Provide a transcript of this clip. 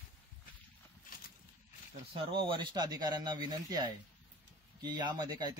तर सर्व वरिष्ठ अधिकाऱ्यांना विनंती आहे की यामध्ये काहीतरी.